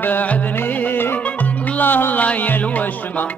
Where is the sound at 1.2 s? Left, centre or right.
Left.